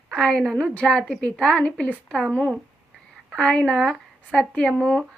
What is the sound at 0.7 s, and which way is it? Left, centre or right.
A woman's voice, centre.